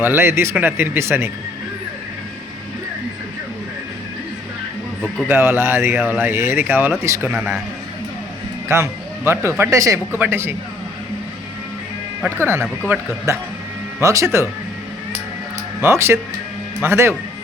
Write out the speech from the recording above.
వల్ల ఏది తీసుకుంటే అది తినిపిస్తా నీకు. బుక్ కావాలా, అది కావాలా, ఏది కావాలో తీసుకున్నానా. కమ్ పట్టేసేయి, బుక్ పట్టేసేయి, పట్టుకో నాన్న, బుక్ పట్టుకో. దా మోక్షిత్, మోక్షిత్, మహాదేవ్.